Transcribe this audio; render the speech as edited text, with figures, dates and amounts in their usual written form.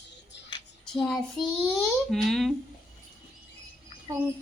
86.